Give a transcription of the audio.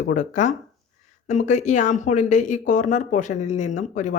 കൊടുക്കാം. നമുക്ക് ഈ ആം ഹോളിന്റെ ഈ കോർണർ പോർഷനിൽ നിന്നും ഒരു